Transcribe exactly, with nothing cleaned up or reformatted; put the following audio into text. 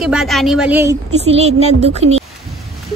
के बाद आने वाली है, इसीलिए इतना दुख नहीं।